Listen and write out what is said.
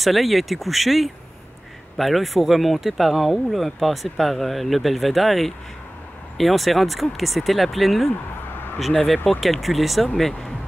Soleil a été couché, ben là, il faut remonter par en haut, là, passer par le belvédère et on s'est rendu compte que c'était la pleine lune. Je n'avais pas calculé ça, mais.